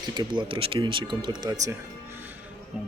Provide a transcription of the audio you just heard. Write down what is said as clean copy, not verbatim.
Тільки була трошки в іншій комплектації.